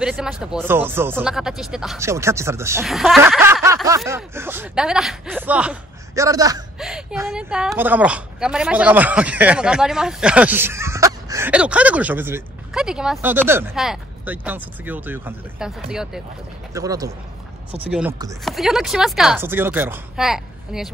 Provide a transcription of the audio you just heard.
れてました、ボール。そうそうそう。こんな形してた。しかもキャッチされたし。ダメだ。さあ、やられた。やられた。また頑張ろう。頑張りましょう。また頑張ろう。でも頑張ります。よし。え、でも帰ってくるでしょ、別に。帰ってきます。あ、だよね。はい。一旦卒業という感じで。一旦卒業ということで。じゃあこの後、卒業ノックで。卒業ノックしますか。卒業ノックやろう。はい。お願いします。